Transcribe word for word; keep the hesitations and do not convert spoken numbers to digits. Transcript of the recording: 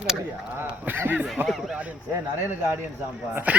A நரேனுக்கு audience ஆம்பா.